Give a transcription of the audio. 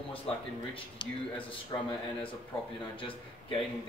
Almost like enriched you as a scrummer and as a prop, you know, just gaining